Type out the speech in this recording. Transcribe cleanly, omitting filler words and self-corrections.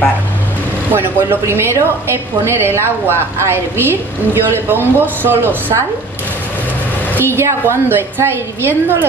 Bueno, pues lo primero es poner el agua a hervir. Yo le pongo solo sal y ya cuando está hirviendo le